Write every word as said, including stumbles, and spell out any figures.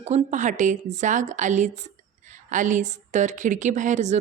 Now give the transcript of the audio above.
चुकून पहाटे जाग आलीच आलीच तर खिडकीबाहेर.